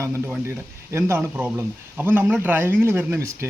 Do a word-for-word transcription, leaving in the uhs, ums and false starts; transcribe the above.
ആകുന്നുണ്ട് വണ്ടിയുടെ, എന്താണ് പ്രോബ്ലം? അപ്പോൾ നമ്മൾ ഡ്രൈവിങ്ങിൽ വരുന്ന മിസ്റ്റേക്ക്.